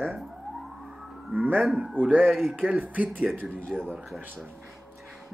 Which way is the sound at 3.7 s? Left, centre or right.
Centre.